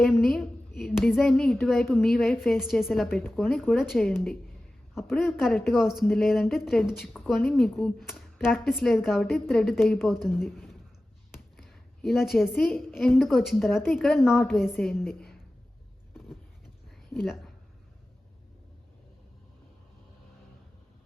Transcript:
ఫ్రేమ్ని డిజైన్ని ఇటువైపు మీ వైపు ఫేస్ చేసేలా పెట్టుకొని కూడా చేయండి, అప్పుడు కరెక్ట్గా వస్తుంది. లేదంటే థ్రెడ్ చిక్కుకొని మీకు ప్రాక్టీస్ లేదు కాబట్టి థ్రెడ్ తెగిపోతుంది. ఇలా చేసి ఎండుకు వచ్చిన తర్వాత ఇక్కడ నాట్ వేసేయండి ఇలా.